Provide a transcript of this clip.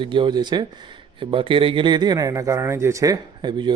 જગ્યાઓ જે છે એ બાકી રહી ગયેલી હતી અને એના કારણે જે છે એ બીજો.